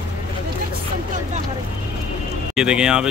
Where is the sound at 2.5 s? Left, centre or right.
Centre.